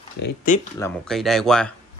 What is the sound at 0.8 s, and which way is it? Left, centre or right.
Speech, centre.